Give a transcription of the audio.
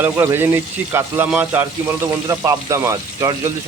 ভালো করে ভেজে নিচ্ছি কাতলা মাছ আর কি বলতো বন্ধুরা, পাবদা মাছ। চটজলদি।